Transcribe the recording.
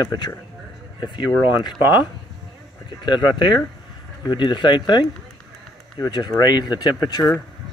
Temperature. If you were on spa, like it says right there, you would do the same thing. You would just raise the temperature.